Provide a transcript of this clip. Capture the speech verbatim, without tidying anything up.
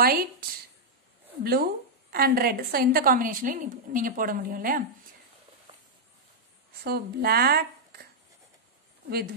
White, blue and red. So இந்த காம்பினேஷன்லையும் நீங்கள் போட முடியும் இல்லையா? So black with.